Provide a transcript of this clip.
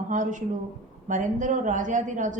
మహర్షులు, మరెందరో రాజాధిరాజులు.